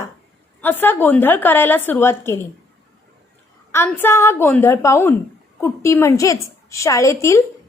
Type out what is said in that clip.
असा गोंधळ करायला सुरुवात केली. आमचा हा गोंधळ पाहून कुट्टी म्हणजेच शाळेतील.